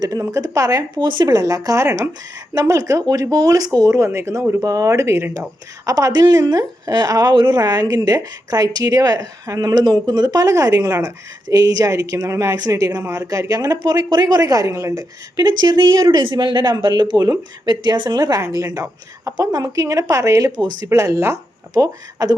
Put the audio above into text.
നമുക്കത് പറയാൻ പോസിബിൾ അല്ല. കാരണം നമ്മൾക്ക് ഒരുപോലെ സ്കോർ വന്നേക്കുന്ന ഒരുപാട് പേരുണ്ടാവും. അപ്പോൾ അതിൽ നിന്ന് ആ ഒരു റാങ്കിന്റെ ക്രൈറ്റീരിയ നമ്മൾ നോക്കുന്നത് പല കാര്യങ്ങളാണ്. ഏജ് ആയിരിക്കും, നമ്മൾ മാത്സിന് കിട്ടിയേക്കുന്ന മാർക്കായിരിക്കും, അങ്ങനെ കുറേ കുറേ കുറേ കാര്യങ്ങളുണ്ട്. പിന്നെ ചെറിയൊരു ഡെസിമലിന്റെ നമ്പറിൽ പോലും വ്യത്യാസങ്ങൾ റാങ്കിലുണ്ടാവും. അപ്പോൾ നമുക്കിങ്ങനെ പറയൽ പോസിബിൾ അല്ല. അപ്പോൾ അത്.